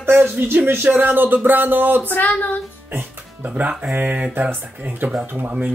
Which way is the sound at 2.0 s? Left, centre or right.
Left.